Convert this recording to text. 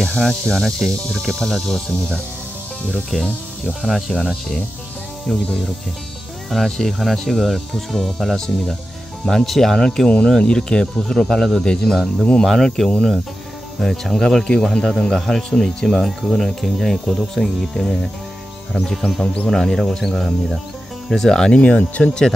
하나씩 하나씩 이렇게 발라 주었습니다. 이렇게 지금 하나씩 하나씩, 여기도 이렇게 하나씩 하나씩을 붓으로 발랐습니다. 많지 않을 경우는 이렇게 붓으로 발라도 되지만 너무 많을 경우는 장갑을 끼고 한다든가 할 수는 있지만 그거는 굉장히 고독성이기 때문에 바람직한 방법은 아니라고 생각합니다. 그래서 아니면 전체.